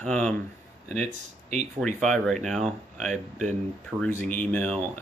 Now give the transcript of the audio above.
And it's 8:45 right now. I've been perusing email.